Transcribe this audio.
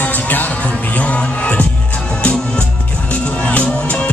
You gotta put me on. Bonita Applebum, you gotta put me on.